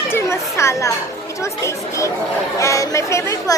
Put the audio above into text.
Masala. It was tasty, and my favorite was.